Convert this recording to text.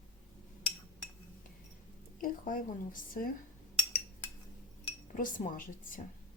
І хай воно все просмажиться.